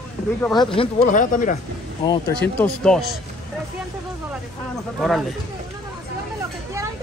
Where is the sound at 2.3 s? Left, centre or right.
Centre.